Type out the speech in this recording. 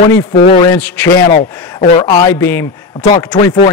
24-inch channel or I-beam. I'm talking 24